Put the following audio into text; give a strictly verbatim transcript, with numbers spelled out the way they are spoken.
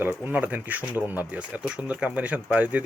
Colour. ওন্নাটা দেখেন কি সুন্দর ওন্না বিয়াস, এত সুন্দর কম্বিনেশন। প্রাইস দিয়ে।